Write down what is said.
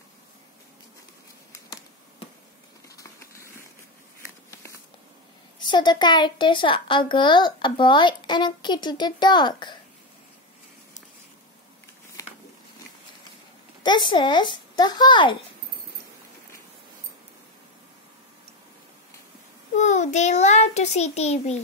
So the characters are a girl, a boy, and a cute little dog. This is the hall. Ooh, they love to see TV.